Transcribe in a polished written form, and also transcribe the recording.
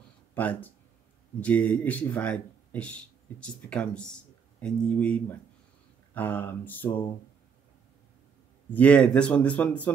But nje ish vibe, ish, it just becomes anyway, man. So yeah, this one.